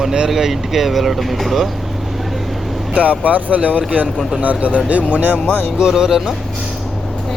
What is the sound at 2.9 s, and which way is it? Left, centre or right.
Speech, right.